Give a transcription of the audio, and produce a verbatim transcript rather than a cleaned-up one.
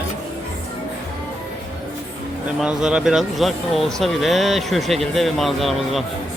Ve manzara biraz uzak olsa bile şu şekilde bir manzaramız var.